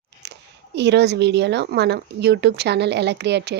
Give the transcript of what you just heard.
ఈరోజు వీడియోలో మనం యూట్యూబ్ ఛానల్ ఎలా క్రియేట్